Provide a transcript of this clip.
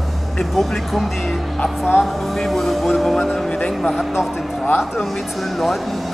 Im Publikum, die abfahren irgendwie, wo man irgendwie denkt, man hat noch den Draht irgendwie zu den Leuten.